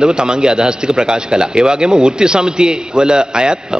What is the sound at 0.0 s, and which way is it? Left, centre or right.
A man's voice, right.